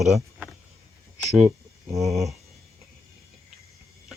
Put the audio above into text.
Şu.